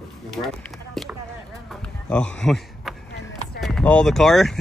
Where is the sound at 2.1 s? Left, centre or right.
Centre.